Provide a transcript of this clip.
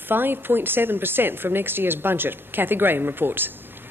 5.7% from next year's budget. Kathy Graham reports.